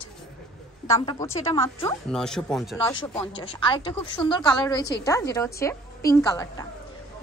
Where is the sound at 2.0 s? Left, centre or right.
Centre.